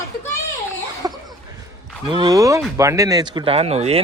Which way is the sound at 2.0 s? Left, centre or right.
Centre.